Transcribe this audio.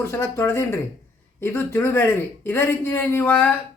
ಸಲ ತೊಳೆದೀನಿ ರೀ. ಇದು ತಿಳುಬೇಳೆ ರೀ. ಇದೇ ರೀತಿ ನೀವು.